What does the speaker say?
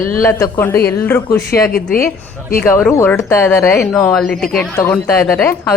ಎಲ್ಲ ತಕೊಂಡು ಎಲ್ಲರೂ ಖುಷಿಯಾಗಿದ್ವಿ. ಈಗ ಅವರು ಹೊರಡ್ತಾ ಇದ್ದಾರೆ, ಇನ್ನು ಅಲ್ಲಿ ಟಿಕೆಟ್ ತಗೊಳ್ತಾ ಇದ್ದಾರೆ.